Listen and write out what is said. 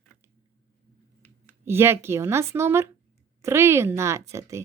Який у нас номер? 13.